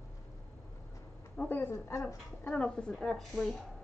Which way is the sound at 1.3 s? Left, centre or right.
Left.